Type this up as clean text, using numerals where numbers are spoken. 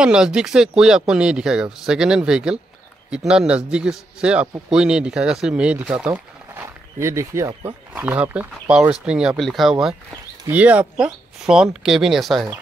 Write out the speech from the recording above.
नज़दीक से कोई आपको नहीं दिखाएगा, second hand vehicle इतना नज़दीक से आपको कोई नहीं दिखाएगा, सिर्फ मैं ही दिखाता हूँ। ये देखिए आपका यहाँ पे पावर स्टीयरिंग यहाँ पे लिखा हुआ है। ये आपका फ्रंट केबिन ऐसा है।